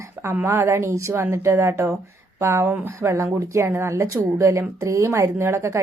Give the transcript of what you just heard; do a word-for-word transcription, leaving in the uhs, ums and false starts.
അമ്മ അതാ എണീച്ച് വന്നിട്ട് അതാട്ടോ പാവം വെള്ളം കുടിക്കുകയാണ്. നല്ല ചൂടല്ലേ, ഇത്രയും മരുന്നുകളൊക്കെ.